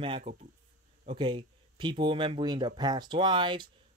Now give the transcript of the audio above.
Magical booth. Okay, people remembering their past lives.